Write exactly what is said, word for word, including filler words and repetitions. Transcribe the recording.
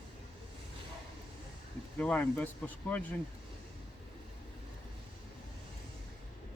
Відкриваємо без пошкоджень.